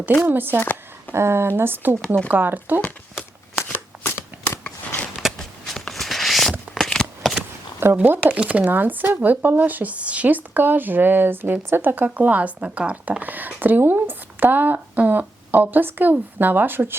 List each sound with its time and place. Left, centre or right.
0.3 s speech: right
0.6 s a sound: left
1.1 s speech: right
3.7 s shuffling cards: left
5.1 s a sound: centre
6.7 s shuffling cards: centre
8.0 s speech: right
8.3 s speech: right